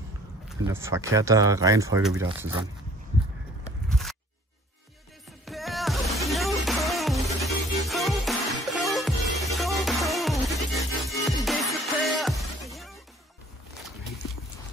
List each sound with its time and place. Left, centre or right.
0.5 s speech: centre
3.9 s a sound: centre
5.4 s music: centre